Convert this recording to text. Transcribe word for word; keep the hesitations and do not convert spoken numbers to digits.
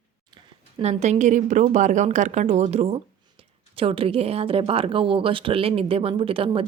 ನನ್ನ ತಂಗಿರಿಬ್ಬರು ಭಾರ್ಗವನ್ನ ಕರ್ಕೊಂಡು ಹೋದರು ಚೌಟ್ರಿಗೆ. ಆದರೆ ಭಾರ್ಗವ್ ಹೋಗೋಷ್ಟರಲ್ಲೇ ನಿದ್ದೆ ಬಂದ್ಬಿಟ್ಟಿತ್ತು. ಅವ್ನು.